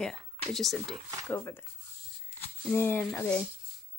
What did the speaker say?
Yeah, it's just empty. Go over there. And then, okay.